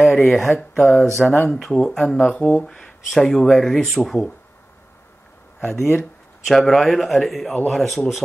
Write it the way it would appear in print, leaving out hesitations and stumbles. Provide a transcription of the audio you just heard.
Hətta zənəntu ənəhu səyuvərrisuhu. Hə, deyir, Cəbrail Allah Rəsulü.